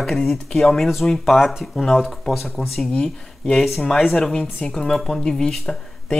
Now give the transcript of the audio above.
Acredito que ao menos um empate o Náutico possa conseguir, e aí esse mais 0,25 no meu ponto de vista tem.